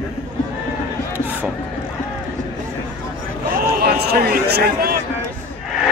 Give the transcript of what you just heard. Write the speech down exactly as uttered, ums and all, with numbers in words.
Fuck. That's too easy.